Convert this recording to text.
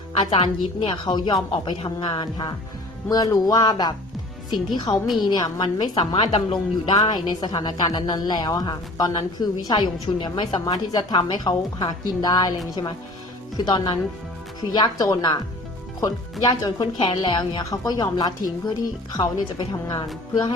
อาจารย์ยิปเนี่ยเขายอมออกไปทำงานค่ะ เมื่อรู้ว่าแบบสิ่งที่เขามีเนี่ยมันไม่สามารถดำรงอยู่ได้ในสถานการณ์นั้นๆแล้วอะค่ะ ตอนนั้นคือวิชาหยงชุนเนี่ยไม่สามารถที่จะทำให้เขาหากินได้อะไรอย่างนี้ใช่ไหม คือตอนนั้นคือยากจนอะ คนยากจนข้นแค้นแล้วเงี้ยเขาก็ยอมละทิ้งเพื่อที่เขาเนี่ยจะไปทำงานเพื่อให้